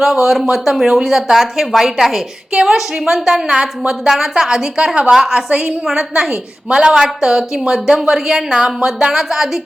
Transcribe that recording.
मतं मिळवली जातात, हे वाईट आहे. केवळ श्रीमंतांनाच मतदानाचा अधिकार हवा असंही मी म्हणत नाही. मला वाटतं की मध्यमवर्गीयांना मतदानाचा अधिकार.